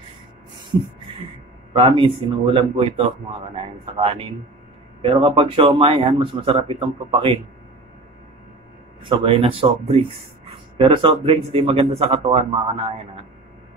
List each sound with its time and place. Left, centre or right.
1.7 s speech: right
9.0 s speech: right